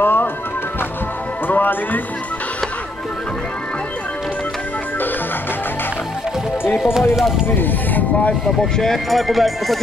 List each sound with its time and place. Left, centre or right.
0.0 s music: left
1.5 s music: left
6.8 s speech: centre
7.4 s speech: left
8.5 s speech: centre
8.9 s speech: centre